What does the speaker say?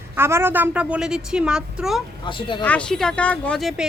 আবারও দামটা বলে দিচ্ছি, মাত্র 80 টাকা। 80 টাকা গজে পেয়ে।